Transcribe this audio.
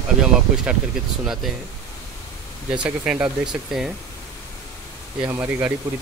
अभी हम आपको स्टार्ट करके सुनाते हैं। जैसा कि फ्रेंड आप देख सकते हैं, ये हमारी गाड़ी पूरी।